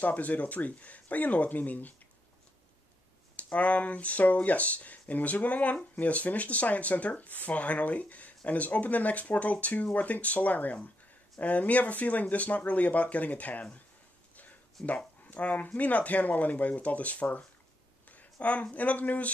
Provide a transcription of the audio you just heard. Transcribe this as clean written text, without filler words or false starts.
Stop is 803, but you know what me mean. So yes, in Wizard 101, me has finished the Science Center, finally, and has opened the next portal to, I think, Solarium. And me have a feeling this not really about getting a tan. No. Me not tan well anyway with all this fur. In other news,